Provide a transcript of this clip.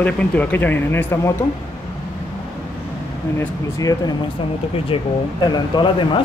De pintura que ya viene en esta moto. En exclusiva tenemos esta moto que llegó, adelantó a las demás.